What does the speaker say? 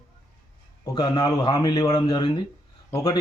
ఒక 4 హామీలు ఇవ్వడం జరిగింది. ఒకటి.